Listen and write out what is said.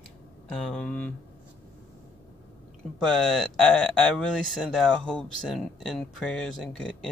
But I really send out hopes and prayers and good.